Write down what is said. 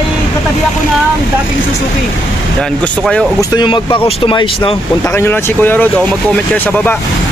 Katabi ako ng dating Suzuki. Yan, gusto nyo magpa-customize, no? Puntahan nyo lang si Kuya Rod o mag-comment kayo sa baba.